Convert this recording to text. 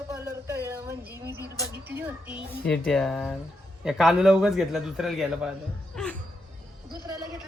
Collar कळलं म्हणजे मी reel बघितली होती. शिट यार, या कालूला उगाच घेतला, दुसऱ्याला घ्यायला पाहिजे. दुसऱ्याला घेतलं.